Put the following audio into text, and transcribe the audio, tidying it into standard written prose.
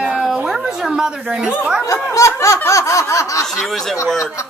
Where was your mother during this? Barbara? She was at work.